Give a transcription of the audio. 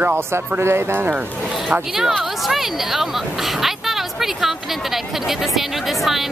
You're all set for today then, or how'd you feel? I was trying, I thought I was pretty confident that I could get the standard this time.